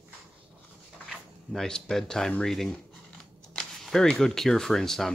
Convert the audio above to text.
Nice bedtime reading. Very good cure for insomnia.